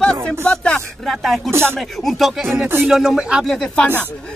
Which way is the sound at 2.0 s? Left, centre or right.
Centre.